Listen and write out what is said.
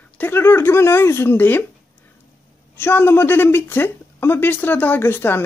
Tekrar örgümün ön yüzündeyim. Şu anda modelim bitti ama bir sıra daha göstermek